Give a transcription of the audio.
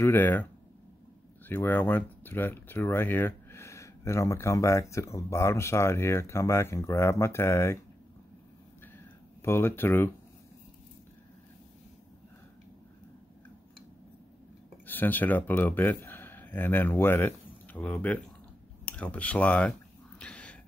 Through there. See where I went through that, through right here. Then I'm gonna come back to the bottom side here, come back and grab my tag, pull it through, cinch it up a little bit, and then wet it a little bit, help it slide.